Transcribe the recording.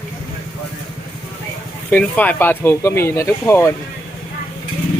เป็นฝ่ายปลาทูก็มีนะทุกคน